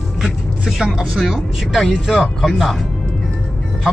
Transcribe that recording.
식당 없어요? 식당 있어. 겁나.